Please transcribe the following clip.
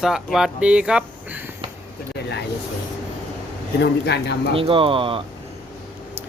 สวัสดีครับ จะเป็นลายเฉยๆพี่น้องมีการทำบ่ นี่ก็